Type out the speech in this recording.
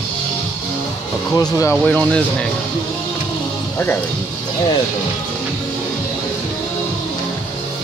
Of course we gotta wait on this nigga. I gotta use the bathroom.